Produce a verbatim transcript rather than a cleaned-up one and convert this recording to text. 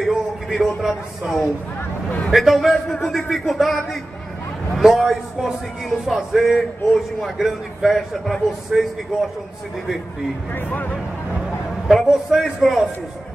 Que virou tradição. Então, mesmo com dificuldade, nós conseguimos fazer hoje uma grande festa para vocês que gostam de se divertir. Para vocês, grossos.